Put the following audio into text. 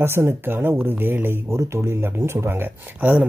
அரசனுக்கான ஒரு வேலை, ஒரு தொழில் அப்படின்னு சொல்கிறாங்க. அதாவது நம்ம